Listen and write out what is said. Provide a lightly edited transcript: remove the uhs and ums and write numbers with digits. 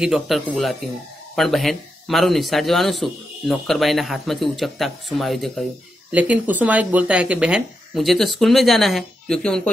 ही doctor को बुलाती हूँ. પણ બહેન, મારું નિશાળ જવાનું શું? નોકરબાઈના હાથમાંથી ઉચકતા કુસુમાયુધે કહ્યું. लेकिन कुसुमायुध बोलता है कि बहन, मुझे तो स्कूल में जाना है, क्योंकि उनको।